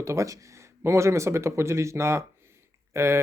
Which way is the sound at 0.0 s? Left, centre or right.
Right.